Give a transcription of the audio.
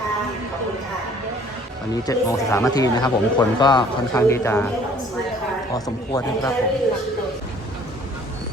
ตอนนี้7โมง13นาทีนะครับผมคนก็ค่อนข้างที่จะ พอสมควรนะครับผม